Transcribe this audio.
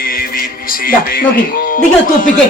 നോക്കി, ഇതിക്ക് തുപ്പിക്കേ.